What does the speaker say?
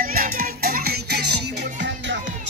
Oh yeah, she was hella.